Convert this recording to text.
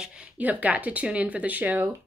You have got to tune in for the show.